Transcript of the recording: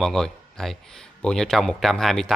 Mọi người. Đây, bộ nhớ trong 128.